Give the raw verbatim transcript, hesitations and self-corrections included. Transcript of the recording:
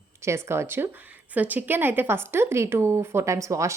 చేసుకోవచ్చు. So chicken అయితే first three to four times wash.